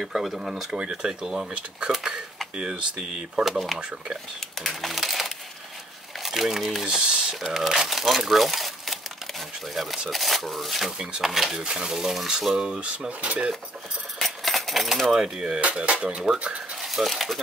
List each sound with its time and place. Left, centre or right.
0.0 s speech: centre
3.4 s speech: centre
11.5 s speech: centre
14.1 s coin: centre
15.6 s speech: right
16.8 s speech: centre